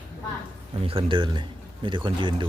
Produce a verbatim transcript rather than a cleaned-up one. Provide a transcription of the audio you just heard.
ไม่มีคนเดินเลย มีแต่คนยืนดู